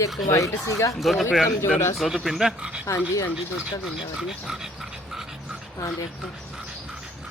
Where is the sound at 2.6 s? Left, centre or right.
Centre.